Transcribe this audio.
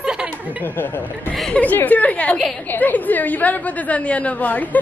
Do it again. Okay. Take two. You better put this on the end of the vlog.